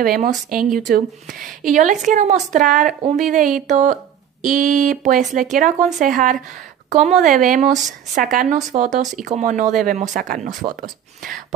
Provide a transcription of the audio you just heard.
Vemos en YouTube. Y yo les quiero mostrar un videíto y pues le quiero aconsejar cómo debemos sacarnos fotos y cómo no debemos sacarnos fotos.